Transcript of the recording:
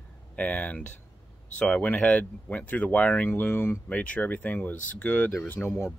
And so I went ahead, went through the wiring loom, made sure everything was good. There was no more